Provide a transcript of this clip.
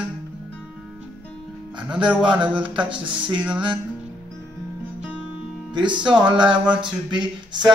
Another one I will touch the ceiling. This is all I want to be.